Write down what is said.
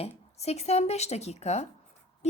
85 dakika.